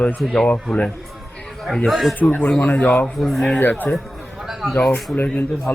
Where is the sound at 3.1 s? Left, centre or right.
Centre.